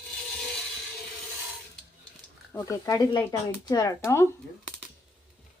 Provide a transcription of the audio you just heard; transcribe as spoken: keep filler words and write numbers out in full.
Okay, கடுகு லைட்டாக வெடிச்சு வரட்டும்.